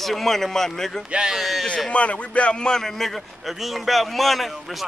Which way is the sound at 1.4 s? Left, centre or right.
Centre.